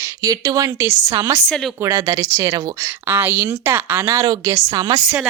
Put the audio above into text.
ఎటువంటి సమస్యలు కూడా దరిచేరవు. ఆ ఇంట అనారోగ్య సమస్యలు.